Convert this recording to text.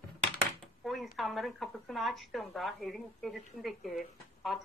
O insanların kapısını açtığımda evin içerisindeki